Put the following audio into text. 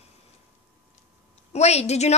Wait, did you not?